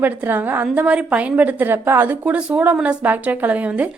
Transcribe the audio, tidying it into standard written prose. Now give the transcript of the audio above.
பயன்படுத்துகிறாங்க. அந்த மாதிரி பயன்படுத்துகிறப்ப அது கூட சூடோமோனாஸ் பாக்டீரியா கலவையை வந்து